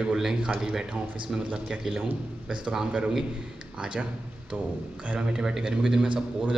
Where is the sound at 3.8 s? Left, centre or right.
Right.